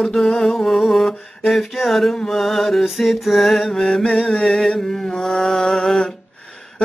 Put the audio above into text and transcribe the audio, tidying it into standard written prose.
Efkarım var, sitemim var.